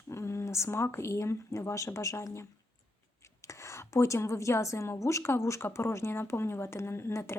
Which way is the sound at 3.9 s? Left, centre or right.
Left.